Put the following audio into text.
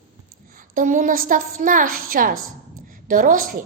Тому настав наш час. Дорослі.